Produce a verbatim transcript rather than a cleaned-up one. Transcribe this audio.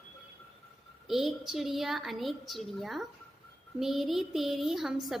एक चिड़िया अनेक चिड़िया, मेरी तेरी हम सब।